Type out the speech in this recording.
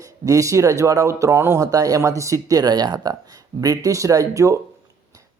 દેશી રજવાડાઓ 93 હતા, એમાંથી 70 રહ્યા હતા. બ્રિટિશ રાજ્યો.